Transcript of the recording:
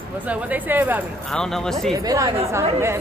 What's up? What they say about me? I don't know. Let's see. They better not be talking bad.